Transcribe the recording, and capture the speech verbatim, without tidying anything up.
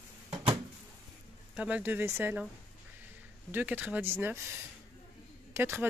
Pas mal de vaisselle, hein. deux quatre-vingt-dix-neuf. quatre-vingt-dix.